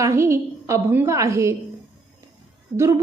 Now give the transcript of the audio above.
काही अभंग आहेत.